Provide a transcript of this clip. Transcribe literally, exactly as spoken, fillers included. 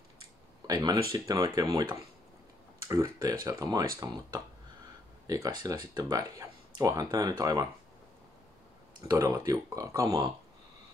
En mä nyt sitten oikein muita yrttejä sieltä maista, mutta ei kai sillä sitten väliä. Onhan tää nyt aivan todella tiukkaa kamaa.